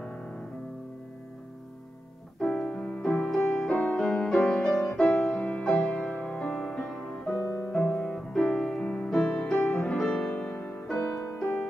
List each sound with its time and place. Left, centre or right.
2.5 s keyboard: centre
2.8 s music: centre
3.3 s music: centre
7.3 s music: left
7.7 s music: centre
11.0 s music: left